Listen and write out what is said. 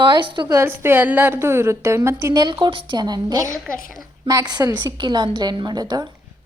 ಬಾಯ್ಸ್ದು ಗರ್ಲ್ಸ್ದು ಎಲ್ಲರದು ಇರುತ್ತೆ. ಮತ್ತು ಇನ್ನೆಲ್ಲಿ ಕೊಡಿಸ್ತೀಯ ನನಗೆ? ಎಲ್ಲೂ ಕೊಡ್ಸಲ್ಲ. ಮ್ಯಾಕ್ಸಲ್ಲಿ ಸಿಕ್ಕಿಲ್ಲ ಅಂದರೆ ಏನು ಮಾಡೋದು?